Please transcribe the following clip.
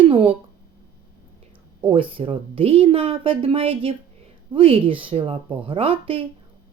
Ось родина ведмедів вирішила пограти.